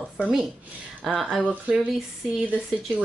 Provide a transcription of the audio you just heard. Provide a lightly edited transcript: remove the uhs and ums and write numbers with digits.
For me. I will clearly see the situation.